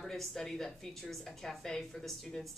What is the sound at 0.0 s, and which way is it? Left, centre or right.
Speech, centre.